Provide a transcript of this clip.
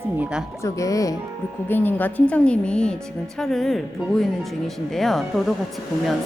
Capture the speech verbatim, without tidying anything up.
습니다. 쪽에 우리 고객님과 팀장님이 지금 차를 보고 있는 중이신데요. 저도 같이 보면서.